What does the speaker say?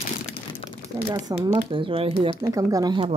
So I got some muffins right here. I think I'm going to have a